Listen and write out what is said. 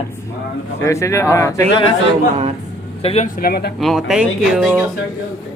Sir John, Sir John, Oo, thank you so much. Sir John, salamat ah. Oh, thank you. Thank you, Sir John.